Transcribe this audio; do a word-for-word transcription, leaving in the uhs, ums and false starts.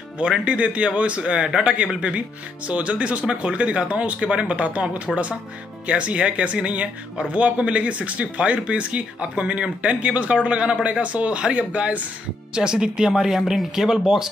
Warranty देती है वो इस डाटा केबल पे भी। सो, जल्दी से उसको मैं खोल के दिखाता हूँ, उसके बारे में बताता हूँ आपको थोड़ा सा कैसी है कैसी नहीं है। और वो आपको मिलेगी sixty five rupees की। आपको minimum ten cables का ऑर्डर लगाना पड़ेगा। सो hurry up guys. ऐसी दिखती है हमारी एम्ब्रेन की केबल बॉक्स।